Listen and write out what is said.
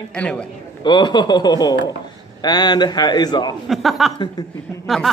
Anyway. Oh, and the hat is off. I'm